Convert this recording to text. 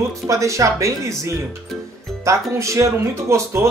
Minutos para deixar bem lisinho. Tá com um cheiro muito gostoso.